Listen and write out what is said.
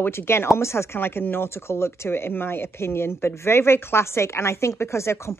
which again almost has kind of like a nautical look to it in my opinion, but very, very classic. And I think because they're